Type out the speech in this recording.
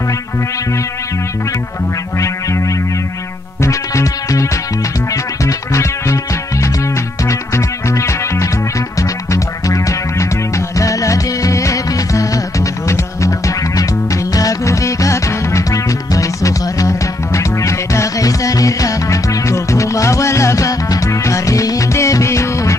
Alala deebisaa gorora innaa gufii kaakun maisu kararra fedha keessanirra gonkumaa walaba harri hin deebi'u.